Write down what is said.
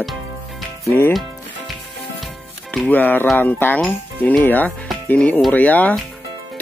Ini dua rantang ini ya, ini urea.